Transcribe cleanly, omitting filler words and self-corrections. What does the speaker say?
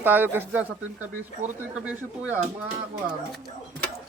Tayo guys dyan sa Team Kabisi. Puro Team Kabisi po yan, mga kuwan.